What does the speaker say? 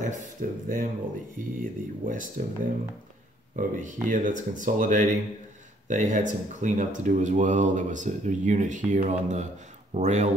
Left of them, or the west of them, over here, that's consolidating. They had some cleanup to do as well. There was a unit here on the rail.